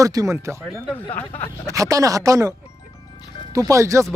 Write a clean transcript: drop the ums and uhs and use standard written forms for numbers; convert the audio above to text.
करती म्हणत्या. हातानं हातानं तू पाहिजेच.